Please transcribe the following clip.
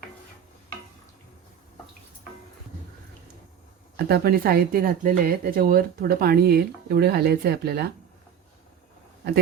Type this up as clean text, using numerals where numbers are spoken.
आता आपण हे साहित्य घातलेलं आहे, त्याच्यावर थोडं पाणी येईल एवढं घालायचं आहे आपल्याला. आता.